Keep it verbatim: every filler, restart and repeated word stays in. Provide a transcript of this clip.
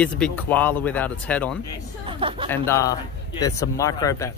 Here's a big koala without its head on, and uh, there's some microbats.